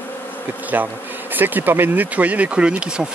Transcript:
Petite larve. Celle qui permet de nettoyer les colonies qui sont